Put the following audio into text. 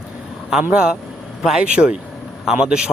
আমরা প্রায়শই আমাদের।